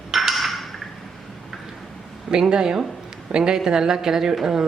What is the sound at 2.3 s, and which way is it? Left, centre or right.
A woman's voice, centre.